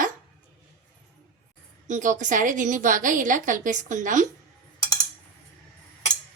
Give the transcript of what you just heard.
ఇంకొకసారి దీన్ని బాగా ఇలా కలిపేసుకుందాం.